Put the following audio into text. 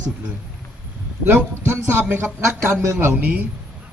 สุดเลย แล้วท่านทราบไหมครับ นักการเมืองเหล่านี้